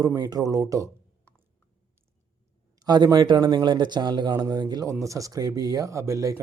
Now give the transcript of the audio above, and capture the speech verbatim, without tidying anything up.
Metre ഉള്ളൂ കേട്ടോ. ആദ്യമായിട്ടാണ് നിങ്ങൾ എന്റെ ചാനൽ കാണുന്നതെങ്കിൽ ഒന്ന് സബ്സ്ക്രൈബ് ചെയ്യുക, ആ ബെല്ലൈക്കൺ.